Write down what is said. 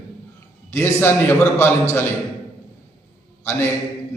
దేశాన్ని ఎవరు పాలించాలి అనే.